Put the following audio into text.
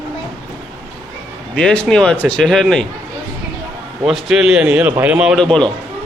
દેશની વાત છે, શહેર નહીં. ઓસ્ટ્રેલિયાની. ચલો, ભાઈમાં આવડે, બોલો.